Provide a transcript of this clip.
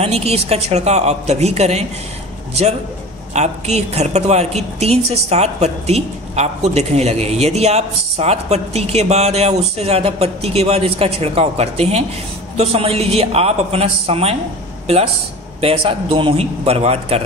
यानी कि इसका छिड़काव आप तभी करें जब आपकी खरपतवार की 3 से 7 पत्ती आपको दिखने लगे। यदि आप 7 पत्ती के बाद या उससे ज़्यादा पत्ती के बाद इसका छिड़काव करते हैं तो समझ लीजिए आप अपना समय प्लस पैसा दोनों ही बर्बाद कर रहे हैं।